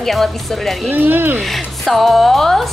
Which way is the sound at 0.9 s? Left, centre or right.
Right.